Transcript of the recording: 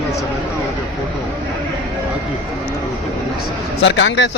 ಸಮೇತ ಅವ್ರಿಗೆ ಫೋಟೋ ಹಾಕಿ ಇವತ್ತು ಬಂಧಿಸ್ತಾರೆ. ಸರ್, ಕಾಂಗ್ರೆಸ್.